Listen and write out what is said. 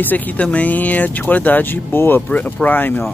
Esse aqui também é de qualidade boa, Prime, ó.